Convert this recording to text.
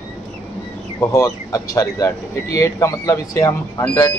बहुत अच्छा रिज़ल्ट है। 88 का मतलब इसे हम 100।